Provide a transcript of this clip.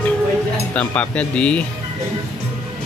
Tempatnya di